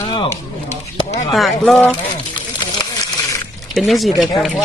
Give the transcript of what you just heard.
ตากรอ เป็นจังซี่เด้อค่ะ